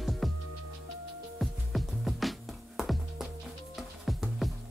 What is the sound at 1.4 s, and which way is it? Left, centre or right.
Music, centre.